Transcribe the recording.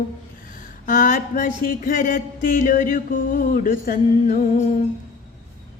ആത്മശിഖരത്തിലൊരു കൂടു തന്നു.